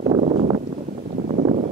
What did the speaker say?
(no speech)